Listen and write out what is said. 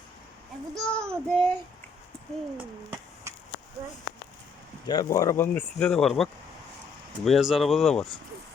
E bu da olmadı. Gel, bu arabanın üstünde de var bak. Bu beyaz arabada da var.